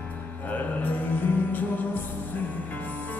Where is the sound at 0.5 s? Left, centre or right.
Left.